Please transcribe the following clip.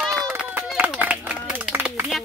Cumplido.